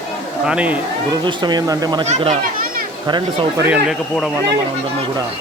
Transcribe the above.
కానీ దురదృష్టం ఏంటంటే మనకి ఇక్కడ కరెంటు సౌకర్యం లేకపోవడం వల్ల మనం అందరం కూడా.